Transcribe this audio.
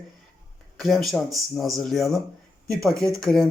Krem şantisini hazırlayalım. Bir paket krem.